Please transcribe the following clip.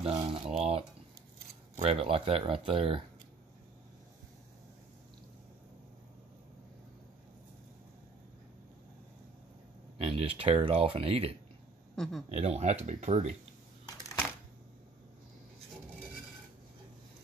Done a lot. Rev it like that right there. And just tear it off and eat it. It don't have to be pretty.